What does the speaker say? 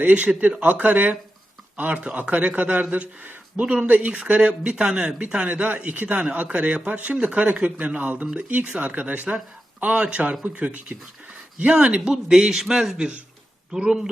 Eşittir a kare artı a kare kadardır. Bu durumda x kare bir tane, bir tane daha iki tane a kare yapar. Şimdi kareköklerini aldığımda x arkadaşlar a çarpı kök 2'dir. Yani bu değişmez bir durumdur.